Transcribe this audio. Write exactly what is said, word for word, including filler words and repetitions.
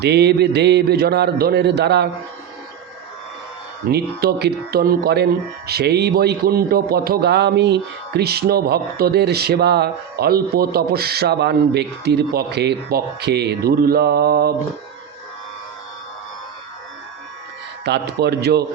দেব দেব জনার্দনের দ্বারা নিত্য কীর্তন করেন, সেই বৈকুণ্ঠ পথগামী কৃষ্ণ ভক্তদের সেবা অল্প তপস্যাবান ব্যক্তির পক্ষে পক্ষে দুর্লভ। তাৎপর্য।